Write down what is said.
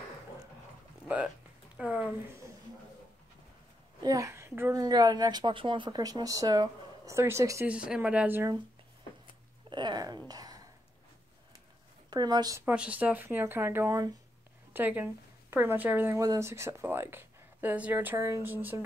But, yeah, Jordan got an Xbox One for Christmas, so 360's in my dad's room. And pretty much a bunch of stuff, you know, kind of going, taking pretty much everything with us except for, like, the zero turns and some